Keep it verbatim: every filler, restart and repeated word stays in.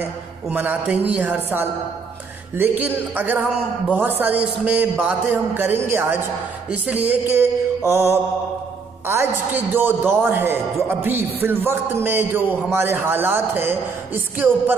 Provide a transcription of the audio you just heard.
वो मनाते ही हैं हर साल। लेकिन अगर हम बहुत सारी इसमें बातें हम करेंगे आज, इसलिए कि आज के जो दौर है, जो अभी फिल वक्त में जो हमारे हालात हैं, इसके ऊपर।